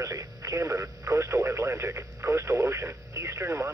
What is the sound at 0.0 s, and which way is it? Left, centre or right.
Speech, right.